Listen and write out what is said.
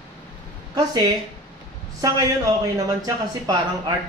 Kasi, sa ngayon okay naman siya kasi parang art.